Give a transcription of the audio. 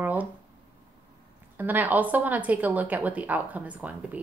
World. And then I also want to take a look at what the outcome is going to be.